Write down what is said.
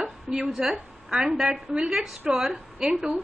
user, and that will get stored into